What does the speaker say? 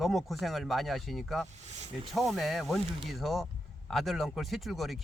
너무 고생을 많이 하시니까 처음에 원줄기에서 아들 넝쿨 세 줄거리.